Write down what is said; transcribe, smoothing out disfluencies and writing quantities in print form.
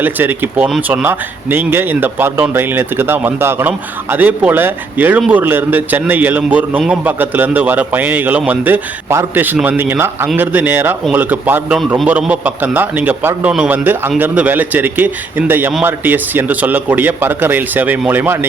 வேளச்சேரிக்கு போகணும்னு சொன்னால் நீங்கள் இந்த பார்க் டவுன் ரயில் நிலையத்துக்கு தான் வந்தாகணும். அதே போல் எழும்பூர்லேருந்து சென்னை எழும்பூர் நுங்கம்பாக்கத்துலேருந்து வர பயணிகளும் வந்து பார்க் ஸ்டேஷன் வந்தீங்கன்னா அங்கேருந்து நேராக உங்களுக்கு பார்க் டவுன் ரொம்ப ரொம்ப பக்கம்தான். நீங்கள் பார்க் டவுனுக்கு வந்து அங்கேருந்து வேளச்சேரிக்கு இந்த MRTS என்று சொல்லக்கூடிய பறக்கும் ரயில் சேவை மூலயமா